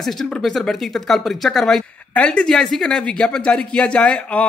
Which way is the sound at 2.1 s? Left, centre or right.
Left.